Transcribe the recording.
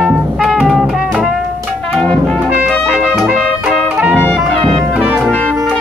(no speech)